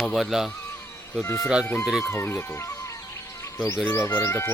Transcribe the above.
मोबदला तो दुसराच कोणतरी खाऊन घेतो, तो गरिबापर्यंत.